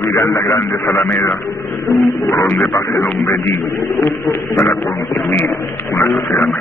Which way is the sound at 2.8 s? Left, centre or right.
Left.